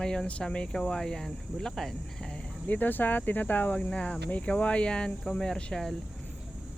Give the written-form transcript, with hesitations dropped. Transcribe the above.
Ngayon sa Meycauayan, Bulacan. Ayan. Dito sa tinatawag na Meycauayan Commercial.